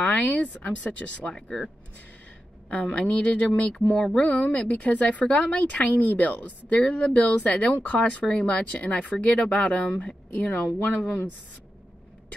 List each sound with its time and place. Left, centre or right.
0.0 s speech: left
1.3 s speech: centre
2.7 s speech: left
4.3 s speech: left